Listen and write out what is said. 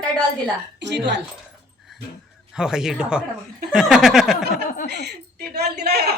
Doll दिला. ही doll. हो, ही doll. ती डॉल दिला.